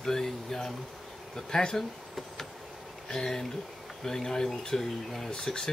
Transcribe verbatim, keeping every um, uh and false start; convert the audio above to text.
The, um, the pattern and being able to uh, successfully.